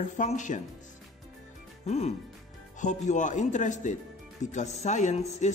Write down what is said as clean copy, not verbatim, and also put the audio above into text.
Functions. Hope you are interested because science is